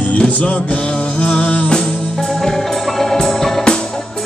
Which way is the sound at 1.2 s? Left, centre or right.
Left.